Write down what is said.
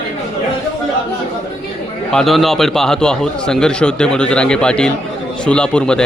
बांधवांनो, आपण पाहतो आहोत संघर्ष योद्धे मनोज जरांगे पाटील सोलापूरमध्ये.